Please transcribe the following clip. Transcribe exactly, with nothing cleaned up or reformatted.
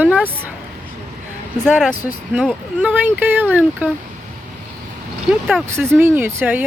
У нас зараз ось, ну, новенька ялинка. Ну так, все змінюється.